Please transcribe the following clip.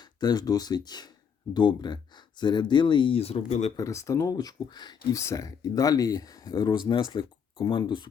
Теж досить добре. Зарядили її, зробили перестановочку і все. І далі рознесли команду.